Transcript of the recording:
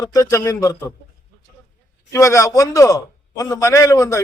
ಬರುತ್ತೆ, ಜಮೀನ್ ಬರ್ತದೆ. ಇವಾಗ ಒಂದು ಮನೆಯಲ್ಲಿ ಒಂದು.